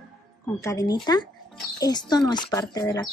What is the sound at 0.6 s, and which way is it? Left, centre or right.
Speech, centre.